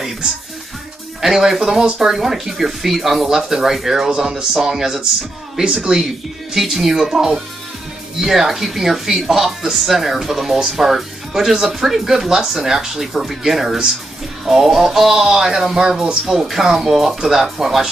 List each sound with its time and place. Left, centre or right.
1.2 s speech: centre